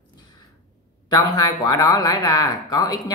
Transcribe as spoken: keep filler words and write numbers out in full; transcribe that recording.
Trong hai quả đó lấy ra có ít nhất.